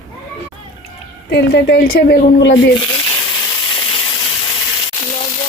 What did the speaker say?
তেলটা তেলছে, বেগুনগুলো দিয়ে দেবো। লবণ।